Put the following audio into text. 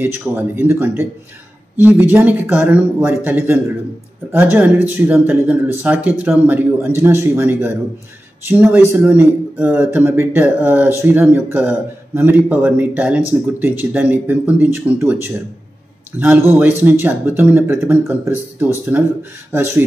నేర్చుకోవాలి. ఎందుకంటే ఈ విజయానికి కారణం వారి తల్లిదండ్రులు. రాజా అనిరుద్ శ్రీరామ్ తల్లిదండ్రులు సాకేత్ రామ్ మరియు అంజనా శ్రీవాణి గారు చిన్న వయసులోనే తమ బిడ్డ శ్రీరామ్ యొక్క మెమరీ పవర్ని, టాలెంట్స్ని గుర్తించి దాన్ని పెంపొందించుకుంటూ వచ్చారు. 4వ వయసు నుంచి అద్భుతమైన ప్రతిభను కనపరుస్తూ వస్తున్నారు శ్రీ.